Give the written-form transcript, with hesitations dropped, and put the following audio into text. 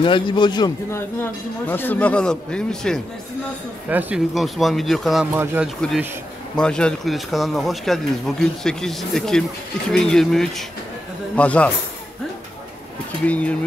Günaydın İbo'cum. Günaydın abicim, hoş geldiniz. Nasılsın bakalım? İyi misin? Siz nasılsınız? Her şey Osman Video kanal Maceracı Kudiş, Maceracı Kudiş kanalına hoş geldiniz. Bugün 8 Ekim 2023 Pazar. 2023.